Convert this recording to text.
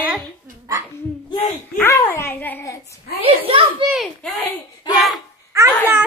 It's Sophie! Yeah.